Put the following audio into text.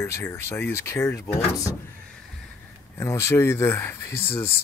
Here. So I use carriage bolts, and I'll show you the pieces.